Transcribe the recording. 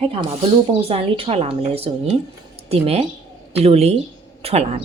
အဲ့ခါမှာဘယ်လိုပုံစံလေးထွက်လာမလဲဆိုရင်ဒီမဲ့ဒီလိုလေးထွက်လာ။